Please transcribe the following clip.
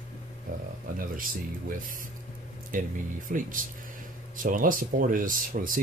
another sea with enemy fleets. So unless the port is, or the sea